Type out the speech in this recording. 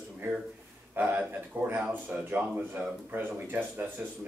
Here at the courthouse. John was present. We tested that system.